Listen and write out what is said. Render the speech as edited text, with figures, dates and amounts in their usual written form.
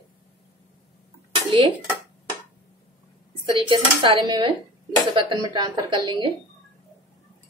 लिए इस तरीके से हम सारे मेवे दूसरे बर्तन में ट्रांसफर कर लेंगे।